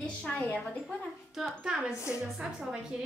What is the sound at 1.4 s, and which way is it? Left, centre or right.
Speech, centre.